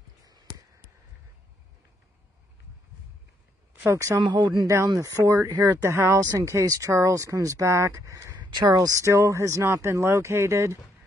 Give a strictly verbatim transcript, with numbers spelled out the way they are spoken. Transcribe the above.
Folks, I'm holding down the fort here at the house in case Charles comes back. Charles still has not been located.